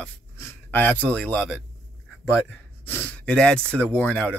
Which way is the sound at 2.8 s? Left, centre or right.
Left.